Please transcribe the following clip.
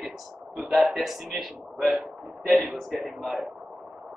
Tickets to that destination where Teddy was getting married.